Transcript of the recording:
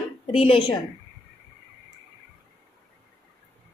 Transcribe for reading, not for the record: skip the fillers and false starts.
Relation.